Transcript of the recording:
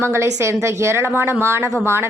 கிராமங்களை சேர்ந்த ஏராளமான மாணவ மாணவி.